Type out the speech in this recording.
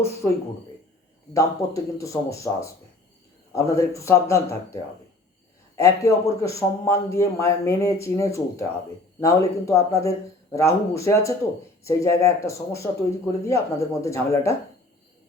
অবশ্যই ঘটবে। দাম্পত্যে কিন্তু সমস্যা আসবে, আপনাদের একটু সাবধান থাকতে হবে। একে অপরকে সম্মান দিয়ে মেনে চিনে চলতে হবে, না হলে কিন্তু আপনাদের রাহু বসে আছে তো সেই জায়গায় একটা সমস্যা তৈরি করে দিয়ে আপনাদের মধ্যে ঝামেলাটা।